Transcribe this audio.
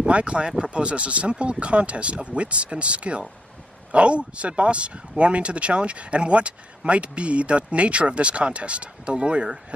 My client proposes a simple contest of wits and skill. Oh, said Boss, warming to the challenge, and what might be the nature of this contest? The lawyer